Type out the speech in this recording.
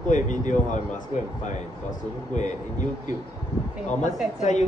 Kueh video, you must go and find got Soon Kueh in YouTube. 我们在。